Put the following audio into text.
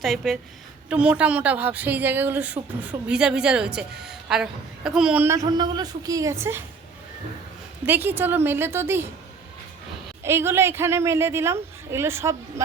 টাইপের একটু মোটা মোটা ভাব, সেই জায়গাগুলো ভিজা ভিজা রয়েছে। আর এরকম ওড়না টোড়নাগুলো শুকিয়ে গেছে। দেখি চলো মেলে তো দিই। এইগুলো এখানে মেলে দিলাম, এগুলো সব।